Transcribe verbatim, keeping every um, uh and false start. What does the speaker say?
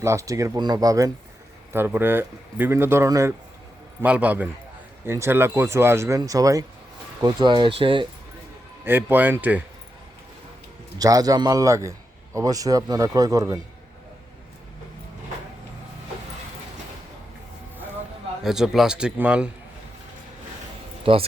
প্লাস্টিকের পণ্য পাবেন, তারপরে বিভিন্ন ধরনের মাল পাবেন ইনশাল্লাহ। কচুয়া আসবেন সবাই, কচুয়া এসে এই পয়েন্টে যা যা মাল লাগে অবশ্যই আপনারা ক্রয় করবেন। এই হচ্ছে প্লাস্টিক মাল। তো।